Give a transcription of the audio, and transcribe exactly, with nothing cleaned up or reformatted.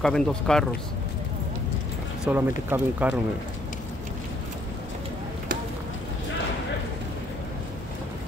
Caben dos carros. Aquí solamente cabe un carro, miren.